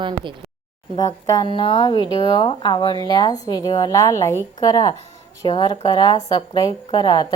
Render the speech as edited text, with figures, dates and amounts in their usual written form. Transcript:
भक्तांनो, video आवडल्यास व्हिडिओला like करा, शेअर करा, सबस्क्राईब करा.